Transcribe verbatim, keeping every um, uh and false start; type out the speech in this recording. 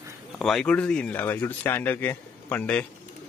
വൈക്കൂട് സീനില്ല, വൈക്കൂട് സ്റ്റാൻഡൊക്കെ പണ്ടേ.